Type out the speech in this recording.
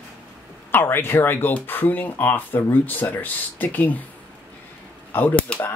All right, here I go pruning off the roots that are sticking out of the